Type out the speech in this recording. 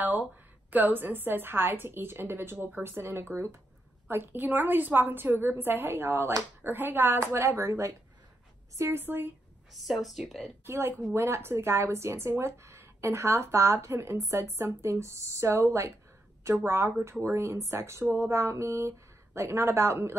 hell goes and says hi to each individual person in a group? Like, you normally just walk into a group and say, hey y'all, like, or hey guys, whatever. Like, seriously? So stupid. He like went up to the guy I was dancing with and high-fived him and said something so like derogatory and sexual about me. Like, not about me,